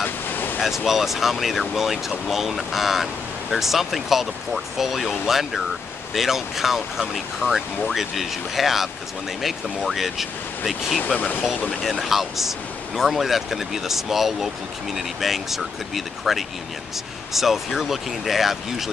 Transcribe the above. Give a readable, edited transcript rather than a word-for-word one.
As well as how many they're willing to loan on. There's something called a portfolio lender. They don't count how many current mortgages you have, because when they make the mortgage, they keep them and hold them in-house. Normally that's going to be the small local community banks, or it could be the credit unions. So if you're looking to have usually